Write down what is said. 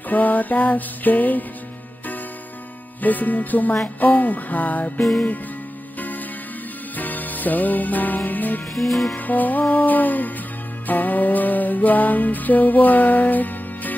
Crowded street, listening to my own heartbeat. So many people all around the world.